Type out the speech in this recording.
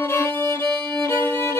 (no speech)